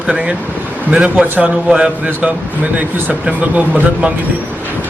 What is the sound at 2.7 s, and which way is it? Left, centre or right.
Speech, right.